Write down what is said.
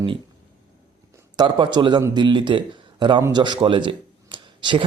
তারপর চলে যান দিল্লিতে রামযশ কলেজে। সেখানে।